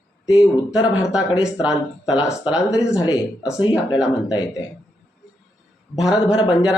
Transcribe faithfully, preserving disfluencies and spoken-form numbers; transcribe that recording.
ते उत्तर भारताकडे स्थलां स्थला स्थलांतरित झाले असंही आपल्याला म्हणता येते. भारतभर बंजारा.